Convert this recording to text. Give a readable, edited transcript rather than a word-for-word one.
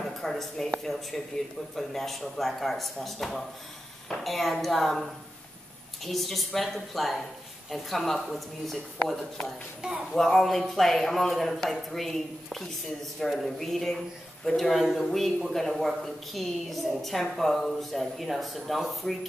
The Curtis Mayfield tribute for the National Black Arts Festival. And he's just read the play and come up with music for the play. I'm only going to play 3 pieces during the reading, but during the week we're going to work with keys and tempos and, you know, so don't freak